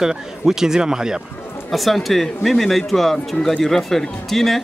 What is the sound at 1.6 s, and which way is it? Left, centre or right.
Speech, centre.